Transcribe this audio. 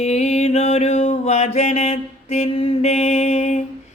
ഏതൊരു വചനത്തിന്റെ.